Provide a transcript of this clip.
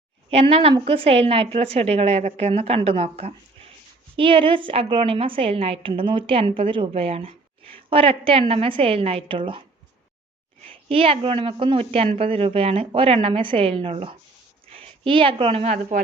എന്നാൽ നമുക്ക് സെയിലിനായിട്ടുള്ള ചെടികൾ ഏതൊക്കെയെന്ന് കണ്ടു നോക്കാം. ഈ ഒരു അഗ്ലോണിമ സെയിലിനായിട്ടുണ്ട്. 150 രൂപയാണ്. ഒരൊറ്റ എണ്ണമേ സെയിലിനായിട്ടുള്ളൂ. ഈ അഗ്ലോണിമക്ക് 150 രൂപയാണ്. ഒരെണ്ണമേ സെയിലിനുള്ളൂ. ഈ അഗ്ലോണിമ അതുപോലെ.